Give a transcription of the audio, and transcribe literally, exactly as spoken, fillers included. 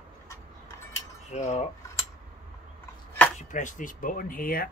So you press this button here.